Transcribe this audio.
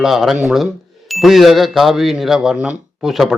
அரங்கு முழுவதும் புதிதாக காவி நிற வர்ணம் பூசப்பட்டது.